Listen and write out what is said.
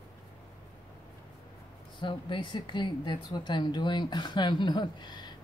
So basically that's what I'm doing. I'm not